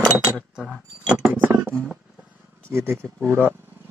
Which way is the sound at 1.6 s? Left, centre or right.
Right.